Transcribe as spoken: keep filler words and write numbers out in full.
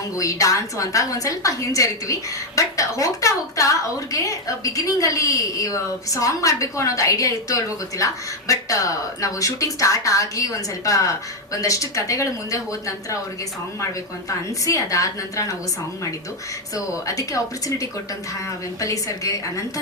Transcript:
ಈ ಡಾನ್ಸು ಅಂತ ಒಂದ್ ಸ್ವಲ್ಪ ಹಿಂಜರಿತೀವಿ. ಬಟ್ ಹೋಗ್ತಾ ಹೋಗ್ತಾ ಅವ್ರಿಗೆ ಬಿಗಿನಿಂಗ್ ಅಲ್ಲಿ ಸಾಂಗ್ ಮಾಡ್ಬೇಕು ಅನ್ನೋದು ಐಡಿಯಾ ಇತ್ತು ಅಲ್ವೋ ಗೊತ್ತಿಲ್ಲ. ಬಟ್ ನಾವು ಶೂಟಿಂಗ್ ಸ್ಟಾರ್ಟ್ ಆಗಿ ಒಂದ್ ಸ್ವಲ್ಪ ಒಂದಷ್ಟು ಕತೆಗಳು ಮುಂದೆ ಹೋದ ನಂತರ ಅವ್ರಿಗೆ ಸಾಂಗ್ ಮಾಡ್ಬೇಕು ಅಂತ ಅನ್ಸಿ, ಅದಾದ ನಂತರ ನಾವು ಸಾಂಗ್ ಮಾಡಿದ್ದು. ಸೊ ಅದಕ್ಕೆ ಆಪರ್ಚುನಿಟಿ ಕೊಟ್ಟಂತಹ ವೆಂಪಲಿ ಸರ್ಗೆ ಅನಂತ.